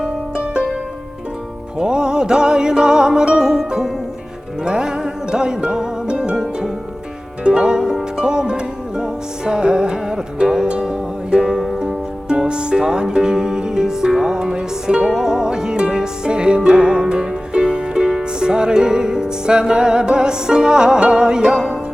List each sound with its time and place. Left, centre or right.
0.0 s music: centre
1.8 s music: centre
6.3 s harp: centre
7.4 s music: centre